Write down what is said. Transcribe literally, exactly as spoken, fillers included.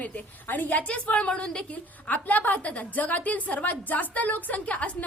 मिळते. आणि याचेच फळ म्हणून देखील आपल्या भारतात जगातील सर्वात जास्त लोकसंख्या असणार.